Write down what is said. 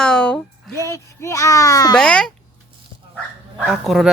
DXDR. Be? Ako ra.